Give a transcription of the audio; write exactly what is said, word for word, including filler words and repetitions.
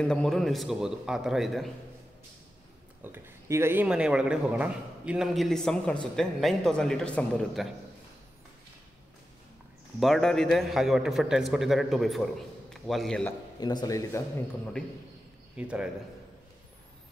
ಮೂರು ನಿಲ್ಲಿಸ್ಕೋಬೋದು, ಆ ಥರ ಇದೆ. ಓಕೆ, ಈಗ ಈ ಮನೆ ಒಳಗಡೆ ಹೋಗೋಣ. ಇಲ್ಲಿ ನಮಗೆ ಇಲ್ಲಿ ಸಮ್ ಕಾಣಿಸುತ್ತೆ, nine thousand litre some ಬರುತ್ತೆ. ಬಾರ್ಡರ್ ಇದೆ, ಹಾಗೆ water fit tiles ಕೊಟ್ಟಿದ್ದಾರೆ, two by four ವಾಲ್ಗೆ ಎಲ್ಲ. ಇನ್ನೊಂದ್ಸಲ ಇಲ್ಲಿದೆ ನಿಂತ್ಕೊಂಡು ನೋಡಿ, ಈ ಥರ ಇದೆ.